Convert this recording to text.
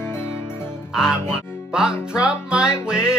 I want Trump might win.